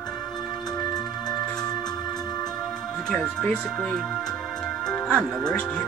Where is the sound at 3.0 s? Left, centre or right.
Centre.